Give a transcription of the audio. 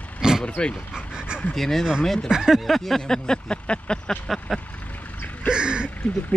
Está perfecto. Tiene 2 metros, pero tiene multi.